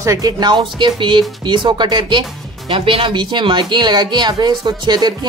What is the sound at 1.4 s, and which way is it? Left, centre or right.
Speech, right.